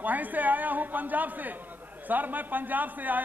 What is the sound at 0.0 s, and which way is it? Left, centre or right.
A woman's voice, right.